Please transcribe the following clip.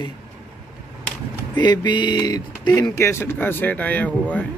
ये भी 3 कैसेट का सेट आया हुआ है।